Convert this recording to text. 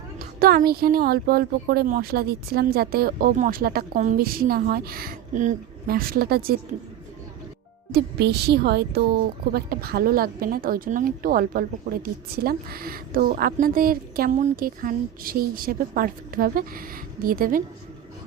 তো আমি এখানে অল্প অল্প করে মশলা দিচ্ছিলাম যাতে ও মশলাটা কম বেশি না হয়। মশলাটা যে যদি বেশি হয় তো খুব একটা ভালো লাগবে না, তো ওই জন্য আমি একটু অল্প অল্প করে দিচ্ছিলাম। তো আপনাদের কেমন কে খান সেই হিসাবে পারফেক্টভাবে দিয়ে দেবেন।